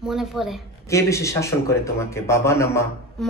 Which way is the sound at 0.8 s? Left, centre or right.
Centre.